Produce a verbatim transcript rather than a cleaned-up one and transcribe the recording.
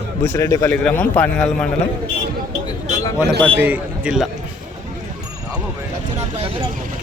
బుసిరెడ్డిపల్లి గ్రామం, పానగల్ మండలం, వనపర్తి జిల్లా.